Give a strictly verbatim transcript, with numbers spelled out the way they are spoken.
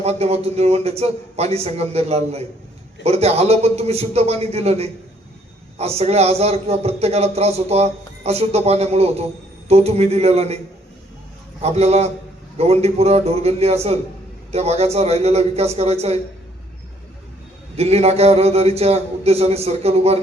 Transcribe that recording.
माध्यमातून निळवंडेचं पाणी संगमनेरला आलेलं आहे. बरं, ते आलं पण तुम्ही शुद्ध पाणी दिलं नाही. आज सगळे आजार किंवा प्रत्येकाला त्रास होतो हा अशुद्ध पाण्यामुळे होतो, तो तुम्ही दिलेला नाही. आपल्याला गवंडीपुरा, ढोरगल्ली असेल त्या भागाचा राहिलेला विकास करायचा आहे. दिल्ली नाका रहदारीच्या उद्देशाने सर्कल उभारणे.